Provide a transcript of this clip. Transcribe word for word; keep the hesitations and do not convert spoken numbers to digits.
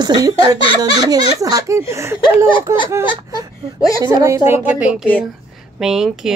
Sa'yo, perfume na binigay mo sa akin. Kaloka ka. Uy, ang sarap-sarap Anyway, thank you, ang thank you. Thank you.